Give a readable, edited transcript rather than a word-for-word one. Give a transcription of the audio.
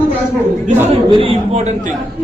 This is a very important thing.